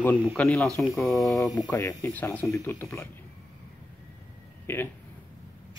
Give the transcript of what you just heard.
Buka nih langsung ke buka ya, ini bisa langsung ditutup lagi. Oke.